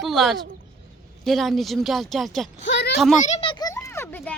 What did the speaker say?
Tatlılar. Gel anneciğim, gel gel gel. Tamam. Bakalım mı bir de?